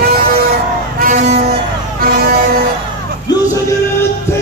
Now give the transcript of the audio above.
윤석열은.